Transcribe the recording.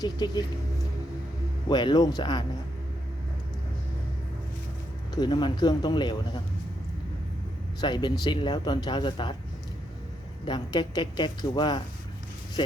จิกจิกจิก แหวนโล่งสะอาดนะครับ คือน้ำมันเครื่องต้องเหลวนะครับ ใส่เบนซินแล้วตอนเช้าสตาร์ท ดังแก๊กแก๊กแก๊กคือว่า